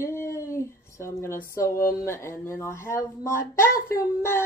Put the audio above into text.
Yay! So I'm gonna sew them and then I'll have my bathroom mat.